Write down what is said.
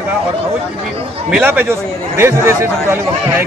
और अवश्य भी मेला पे जो देश विदेश से श्रद्धालु भक्त आएंगे।